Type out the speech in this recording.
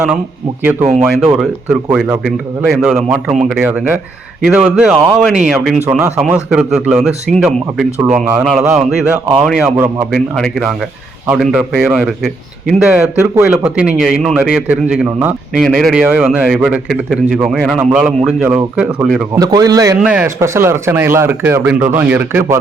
முக்கியத்துவம் வாய்ந்த ஒரு திருக்கோயில் அப்படின்றதுல எந்த வித மாற்றமும் கிடையாதுங்க. இதை வந்து ஆவணி அப்படின்னு சொன்னால் சமஸ்கிருதத்தில் வந்து சிங்கம் அப்படின்னு சொல்லுவாங்க. அதனால தான் வந்து இதை ஆவணியாபுரம் அப்படின்னு அழைக்கிறாங்க அப்படின்ற பெயரும் இருக்குது. இந்த திருக்கோயிலை பற்றி நீங்கள் இன்னும் நிறைய தெரிஞ்சுக்கணுன்னா நீங்கள் நேரடியாகவே வந்து நிறைய பேர் கேட்டு தெரிஞ்சுக்கோங்க. ஏன்னா நம்மளால் முடிஞ்ச அளவுக்கு சொல்லியிருக்கோம். இந்த கோயிலில் என்ன ஸ்பெஷல் அர்ச்சனை எல்லாம் இருக்குது அப்படின்றதும் இங்கே இருக்குது.